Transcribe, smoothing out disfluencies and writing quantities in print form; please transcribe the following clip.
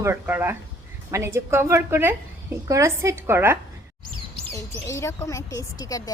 Cover করা, মানে যে কভার করে করা, সেট করা। এই যে এইরকম একটা স্টিকার।